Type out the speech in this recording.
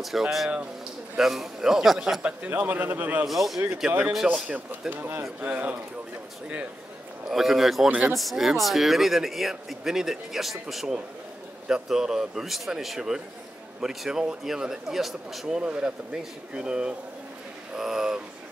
Geld. Ah, ja. Dan, ja, Ik heb nog geen patent. Ja, maar dan hebben wij wel uw Ik heb daar ook zelf geen patent nog niet op. Dat moet ik wel eerlijk zeggen. Nee. Maar kun jij gewoon Is dat een hints voorwaarde? geven? Ik ben niet de eerste persoon dat daar bewust van is geworden. Maar ik ben wel een van de eerste personen waar dat de mensen kunnen.